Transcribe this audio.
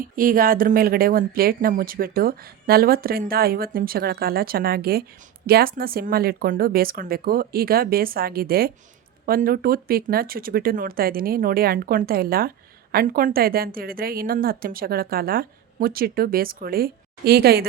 ಈಗ ಅದ್ರ ಮೇಲ್ಗಡೆ ಒಂದು ಪ್ಲೇಟ್ನ ಮುಚ್ಚಿಬಿಟ್ಟು 40ರಿಂದ 50 ನಿಮಿಷಗಳ ಕಾಲ ಚೆನ್ನಾಗಿ ಗ್ಯಾಸ್ನ ಸಿಮ್ಮಲ್ಲಿ ಇಟ್ಕೊಂಡು ಬೇಯಿಸ್ಕೊಳ್ಬೇಕು. ಈಗ ಬೇಸಾಗಿದೆ. ಒಂದು ಟೂತ್ ಪೀಕ್ನ ಚುಚ್ಚಿಬಿಟ್ಟು ನೋಡ್ತಾ ಇದ್ದೀನಿ. ನೋಡಿ, ಅಂಟ್ಕೊಳ್ತಾ ಇಲ್ಲ. ಅಂಟ್ಕೊಳ್ತಾ ಇದೆ ಅಂತ ಹೇಳಿದರೆ ಇನ್ನೊಂದು 10 ನಿಮಿಷಗಳ ಕಾಲ ಮುಚ್ಚಿಟ್ಟು ಬೇಯಿಸ್ಕೊಳ್ಳಿ. ಈಗ ಇದು.